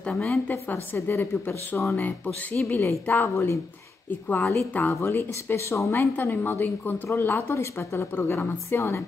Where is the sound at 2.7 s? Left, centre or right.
Left.